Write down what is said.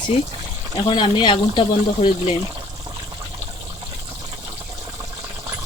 এখন আমি আগুনটা বন্ধ করে দিলাম।